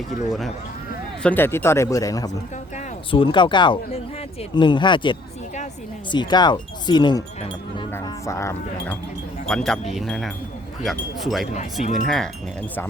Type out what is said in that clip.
กิโลนะครับ สนใจติดต่อได้เบอร์ใดนะครับ 099 099 157 157 4941 4941นะครับหนูนางฟาร์มพี่น้องเนาะขวัญจับดีนะนะเผือกสวยพี่น้อง45,000เนี่ยอันสาม